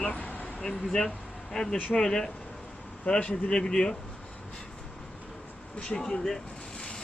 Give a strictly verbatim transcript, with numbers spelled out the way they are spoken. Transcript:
Hem güzel hem de şöyle tıraş edilebiliyor. Bu şekilde.